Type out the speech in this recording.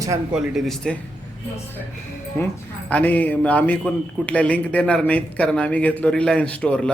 छान क्वालिटी दिसते. मस्त आहे. हं? आणि आम्ही कुठल्या लिंक देणार नाहीत, कारण आम्ही घेतलो रिलायन्स स्टोअरला.